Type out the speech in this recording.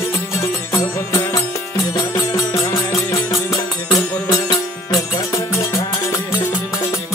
शिवाजीको फुलबारी, शिवाजीको।